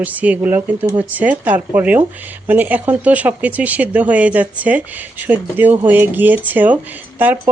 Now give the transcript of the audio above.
করছি, এগুলোও কিন্তু হচ্ছে। তারপরেও মানে এখন তো সব কিছুই সিদ্ধ হয়ে যাচ্ছে, সিদ্ধ হয়ে গিয়েছেও। তারপর।